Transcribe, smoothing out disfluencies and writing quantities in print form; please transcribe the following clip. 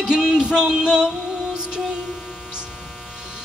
From those dreams.